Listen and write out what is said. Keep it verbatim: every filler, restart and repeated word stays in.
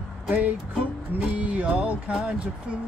They cook me all kinds of food.